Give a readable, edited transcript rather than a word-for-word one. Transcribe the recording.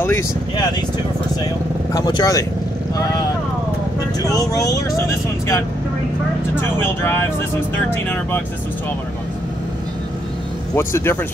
These? Yeah, these two are for sale. How much are they? The dual roller, so this one's got the two-wheel drives. This one's 1,300 bucks. This one's 1,200 bucks. What's the difference?